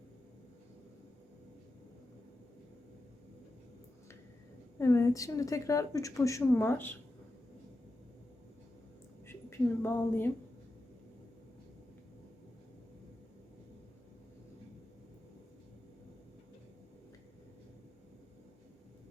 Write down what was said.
Evet, şimdi tekrar 3 boşum var. Şu ipimi bağlayayım.